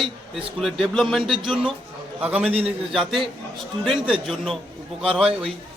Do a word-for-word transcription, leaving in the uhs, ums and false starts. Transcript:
স্কুলের ডেভেলপমেন্টের জন্য, আগামী দিনে যাতে স্টুডেন্টদের জন্য উপকার হয় ওই।